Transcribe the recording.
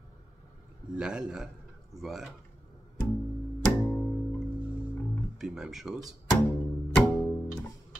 La, la, ouvert. Puis même chose.